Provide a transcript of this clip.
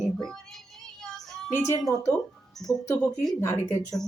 হই। নিজের মতো ভুক্তভোগী নারীদের জন্য।